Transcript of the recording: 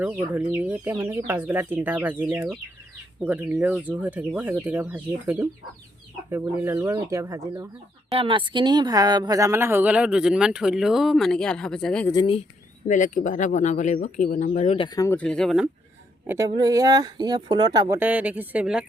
আৰু গধূলি এতিয়া মানে কি পাছবেলা 3টা বাজিলে আৰু গধূলিলৈ উজু হৈ থাকিব, সেই গতিকে ভাজিয়ে থৈ দিওঁ। সেই বুলি ল'লোঁ আৰু এতিয়া ভাজি লওঁ। এয়া মাছখিনি ভজা মেলা হৈ গ'ল আৰু দুজনীমান থৈ দিলেও মানে কি আধা ভজাকৈ সেইকেইজনী বেলেগ কিবা এটা বনাব লাগিব। কি বনাম বাৰু দেখাম, গধূলিকৈ বনাম। এতিয়া বোলো এয়া ফুলৰ টাবতে দেখিছে এইবিলাক।